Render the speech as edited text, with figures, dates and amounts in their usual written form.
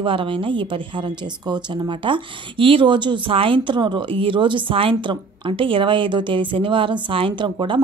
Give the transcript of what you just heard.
వారమైనా ఈ పరిహారం చేసుకోవచ్చు అన్నమాట. ఈరోజు సాయంత్రం అంటే 25వ తేదీ శనివారం సాయంత్రం కూడా.